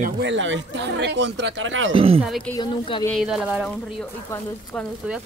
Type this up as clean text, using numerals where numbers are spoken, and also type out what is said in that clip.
Mi abuela está recontracargado. Sabe que yo nunca había ido a lavar a un río y cuando estuve